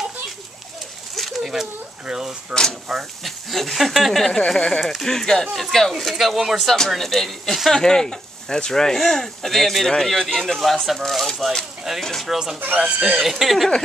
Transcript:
I think my grill is burning apart. It's got one more summer in it, baby. Hey, that's right. I think I made a video at the end of last summer where I was like, I think this grill's on its last day.